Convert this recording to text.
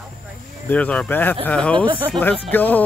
There's our bathhouse. Let's go.